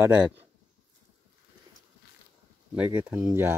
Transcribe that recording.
Quá đẹp. Mấy cái thân già.